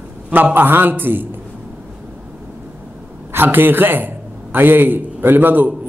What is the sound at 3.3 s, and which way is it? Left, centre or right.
A man's voice, right.